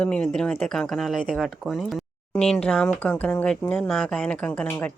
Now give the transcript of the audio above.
మేమిద్దరం అయితే కంకణాలు అయితే కట్టుకొని, నేను రాము కంకణం కట్టినా, నాకు ఆయన కంకణం కట్టి.